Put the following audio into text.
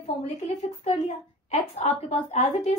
फॉर्मूले के लिए फिक्स कर लिया, x आपके पास as it is.